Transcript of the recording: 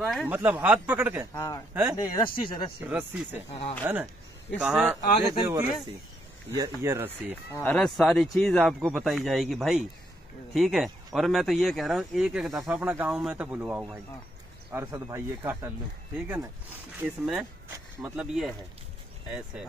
मतलब हाथ पकड़ के? हाँ। है? नहीं, रस्सी से, रस्सी। रस्सी से, हाँ। है ना? इससे आगे चलती है। रस्सी, ये रस्सी। हाँ। अरे सारी चीज आपको बताई जाएगी भाई, ठीक है। और मैं तो ये कह रहा हूँ एक एक दफा अपना गांव में तो बुलवाओ भाई। हाँ। अरशद भाई ये का टल्लू, ठीक है ना। इसमें मतलब ये है ऐसे।